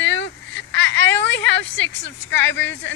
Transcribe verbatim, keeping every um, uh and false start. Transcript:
I, I only have six subscribers.